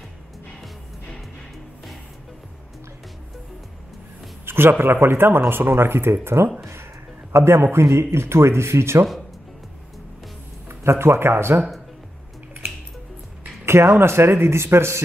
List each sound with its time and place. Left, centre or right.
4.5 s speech: right
6.2 s speech: right
10.7 s a man's voice: right
13.7 s speech: right